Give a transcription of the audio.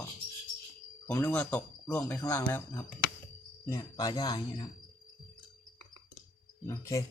ผมนึกว่าตกล่วงไปข้างล่างแล้วนะครับ เนี่ยปลาหญ้าอย่างเงี้ยนะครับ โอเค